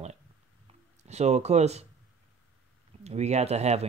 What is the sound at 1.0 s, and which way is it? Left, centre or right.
Speech, right.